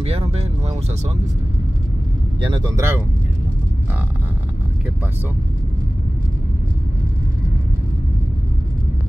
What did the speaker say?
Cambiaron, ve, nuevo sazón, dice. Ya no es Don Drago. Ah, ¿qué pasó?